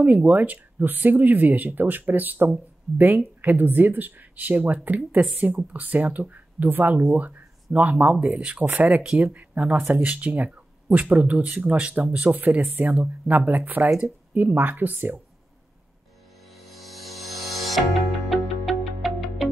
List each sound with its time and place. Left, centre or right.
0.0 s speech: right
16.5 s music: centre